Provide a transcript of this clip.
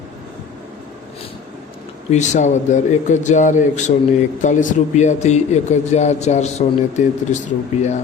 વિસાવદર 1141 રૂપિયાથી 1433 રૂપિયા.